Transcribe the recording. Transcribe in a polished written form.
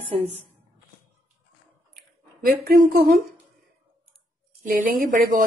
Essence. Whip cream को हम ले लेंगे बड़े बॉल।